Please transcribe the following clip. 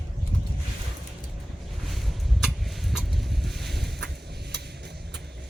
(no speech)